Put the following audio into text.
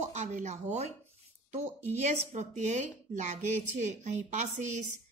આવેલા હોય તો ઈએસ પ્રત્યય લાગે છે. અહીં પાસીસ.